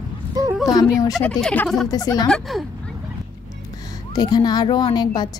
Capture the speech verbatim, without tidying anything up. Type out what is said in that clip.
তো আমি ওর সাথে একটু খেলতেছিলাম। তো এখানে আরও অনেক বাচ্চা।